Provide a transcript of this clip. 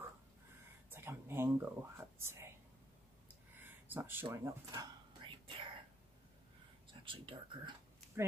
It's like a mango, I would say. It's not showing up right there. It's actually darker. But